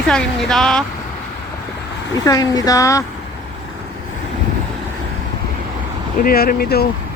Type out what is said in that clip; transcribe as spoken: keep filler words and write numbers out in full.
이상입니다. 이상입니다. 우리 여름이도.